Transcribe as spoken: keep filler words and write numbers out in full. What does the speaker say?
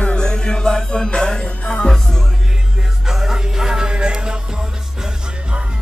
Live your life for nothing. Pursuit of getting this money, and it ain't up for discussion.